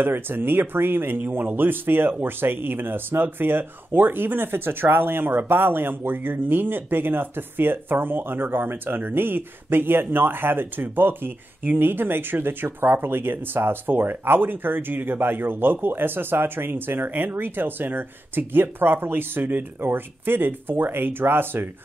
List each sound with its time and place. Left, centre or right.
0.0 s speech: right